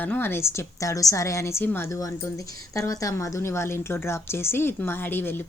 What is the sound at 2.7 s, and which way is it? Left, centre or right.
Speech, left.